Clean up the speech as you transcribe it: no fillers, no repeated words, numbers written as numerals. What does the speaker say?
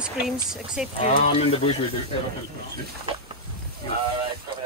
Screams, except you. I'm in the bush with the elephant.